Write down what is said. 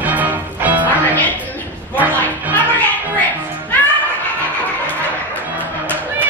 Armageddon? More like Armageddon rich!